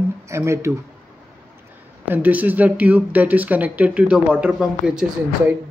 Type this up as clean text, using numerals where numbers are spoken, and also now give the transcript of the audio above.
MA2. And this is the tube that is connected to the water pump which is inside